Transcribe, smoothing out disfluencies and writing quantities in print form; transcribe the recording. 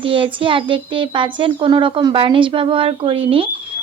দিয়েছি। আর দেখতেই পাচ্ছেন কোনো রকম বার্নিশ ব্যবহার করিনি।